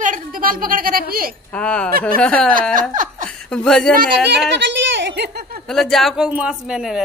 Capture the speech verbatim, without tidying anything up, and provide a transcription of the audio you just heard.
दीवार पकड़ के रखिए। हाँ, वजन है ना, पकड़ लिए। मतलब जाको मांस मैंने।